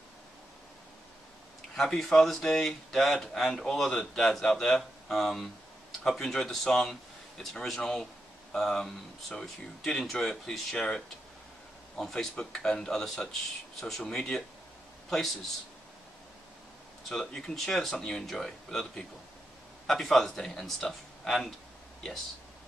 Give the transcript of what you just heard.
Happy Father's Day, Dad, and all other dads out there. Hope you enjoyed the song. It's an original, so if you did enjoy it, please share it on Facebook and other such social media places so that you can share something you enjoy with other people. Happy Father's Day and stuff. And yes.